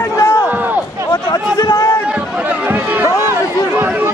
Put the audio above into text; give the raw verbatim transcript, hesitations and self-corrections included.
Attisez la haine.